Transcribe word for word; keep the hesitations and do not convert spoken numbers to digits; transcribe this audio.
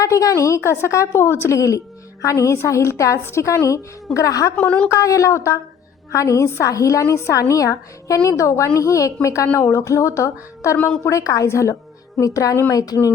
ठिकाणी कसं काय पोहोचली गेली आणि साहिल त्याच ठिकाणी ग्राहक म्हणून का गेला होता? आणि साहिल आणि सानिया यांनी दोघांनीही एकमेकांना ओळखलं होतं, तर मग पुढे काय झालं? मित्र आणि मैत्रिणी.